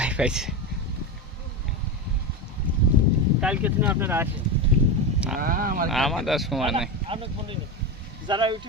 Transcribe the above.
পাইছে। কালকে থেকে আপনারা আসেন। আমাদের সময় নাই। আপনাকে বলিনি, যারা।